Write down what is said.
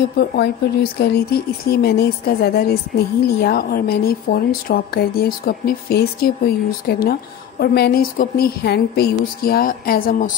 ऊपर oil produce कर रही थी, इसलिए मैंने इसका ज़्यादा रिस्क नहीं लिया और मैंने फ़ौरन स्टॉप कर दिया इसको अपने फेस के ऊपर यूज़ करना। और मैंने इसको अपनी हैंड पे यूज़ किया एज अ।